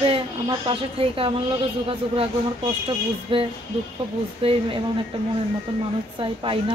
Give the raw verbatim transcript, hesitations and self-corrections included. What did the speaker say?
আমার পাশে থেকে আমার লগে যোগাযোগ রাখবে, আমার কষ্ট বুঝবে, দুঃখ বুঝবে, এমন একটা মনের মতন মানুষ চাই, পাই না।